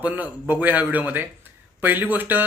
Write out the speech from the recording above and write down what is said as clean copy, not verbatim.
आपण बघूया ह्या व्हिडिओमध्ये. पहिली गोष्ट.